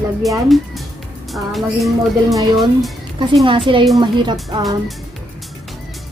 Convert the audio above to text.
Lagyan, maging model ngayon. Kasi nga sila yung mahirap.